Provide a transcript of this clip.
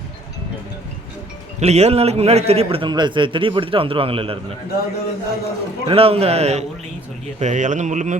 இல்லை, 7 நாளைக்கு முன்னாடி தெரியப்படுத்தணும்ல. தெரியப்படுத்திட்டு வந்துடுவாங்கல்ல எல்லாருமே. ரெண்டாவது வந்து இப்போ இழந்த முழுமே.